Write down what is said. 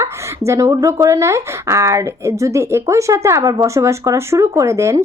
যেন উড্র করে নেয়। আর যদি একই সাথে আবার বসবাস করা শুরু করে দেন।